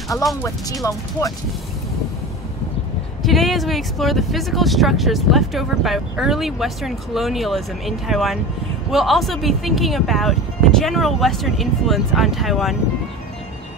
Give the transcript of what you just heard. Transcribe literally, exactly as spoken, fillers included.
Along with Keelung Port. Today, as we explore the physical structures left over by early Western colonialism in Taiwan, we'll also be thinking about the general Western influence on Taiwan.